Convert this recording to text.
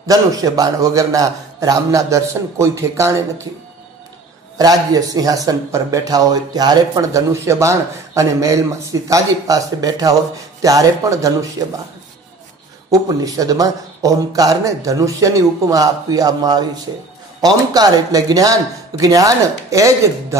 ધનુષ્ય બાણ વગરના રામના દર્શન કોઈ ઠેકાણે નથી. રાજ્ય સિંહાસન પર બેઠા હોય ત્યારે પણ ધનુષ્ય બાણ અને મહેલમાં સીતાજી પાસે બેઠા હોય ત્યારે પણ ધનુષ્ય બાણ. ઉપનિષદમાં ઓમકારને ધનુષ્યની ઉપમા આપવામાં આવી છે. ઓમકાર એટલે જ્ઞાન, જ્ઞાન એ જ.